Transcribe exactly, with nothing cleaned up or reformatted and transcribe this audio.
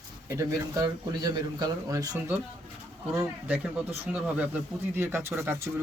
এটা maroon colour, কলিজা maroon colour, অনেক সুন্দর। পুরো দেখেন কত সুন্দরভাবে আপনার পুঁতি দিয়ে কাজ করা কারচুপির।